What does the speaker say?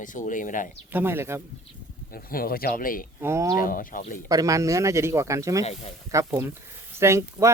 สู้เล่ไม่ได้ ทำไมเลยครับ เขาชอบเล่ อ๋อ แต่ว่าชอบเล่ ปริมาณเนื้อน่าจะดีกว่ากันใช่ไหม ใช่ใช่ ครับผมแสดงว่า